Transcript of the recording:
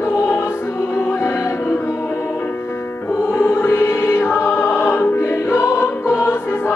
수행으로 우리 함께 연꽃.